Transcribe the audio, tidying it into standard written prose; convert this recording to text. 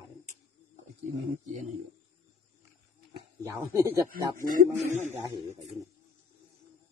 Chỉ mình chia này. Giáo này chập chập nhưng mà nó ra hiểu phải chứ.